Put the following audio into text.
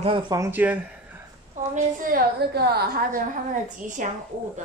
他的房间后面是有这个他们的吉祥物的。